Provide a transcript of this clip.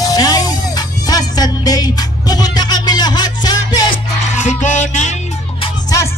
Nay, sa Sunday, pupunta kami lahat sa Sabi ko, Nay, sa